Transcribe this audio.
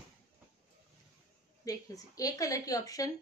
देखिए जी, एक कलर की ऑप्शन।